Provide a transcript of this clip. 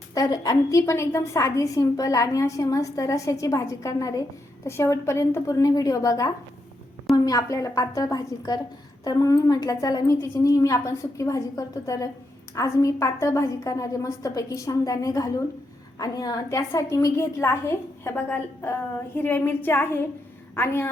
तर आणि ती पण एकदम साधी सिंपल आणि अशी मस्त रशाची भाजी करणार आहे. तर शेवटपर्यंत पूर्ण व्हिडिओ बघा. मम्मी आपल्याला पातळ भाजी कर, तर मग मी म्हटलं चला, मेथीची नेहमी आपण सुकी भाजी करतो, तर आज मी पातळ भाजी करणार आहे मस्तपैकी शेंगदाणे घालून. आणि त्यासाठी मी घेतलं आहे हे बघा, हिरव्या मिरच्या आहे आणि.